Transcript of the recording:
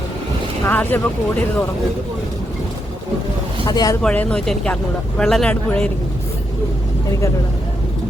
ആർച്ചപ്പോ കൂടെ ഇരുന്ന് ഉറങ്ങും. അതെ, അത് പുഴയെന്ന് വെച്ചാൽ എനിക്ക് അറിഞ്ഞൂടാ. വെള്ളനാട് പുഴയായിരിക്കും, എനിക്കറിഞ്ഞൂടാ.